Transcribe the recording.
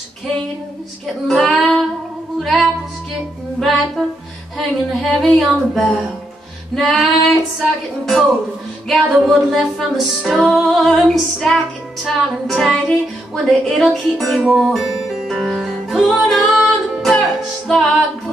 Cicadas getting loud, apples getting riper, hanging heavy on the bough. Nights are getting colder, gather wood left from the storm, stack it tall and tidy, one day it'll keep me warm. Put on the birch log.